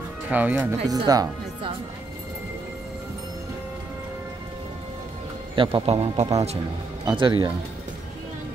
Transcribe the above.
靠腰，你都不知道。拍照。要包包吗？包包要钱吗？啊，这里啊。